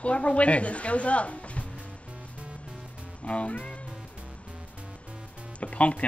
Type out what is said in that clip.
Whoever wins this goes up. The pumpkin.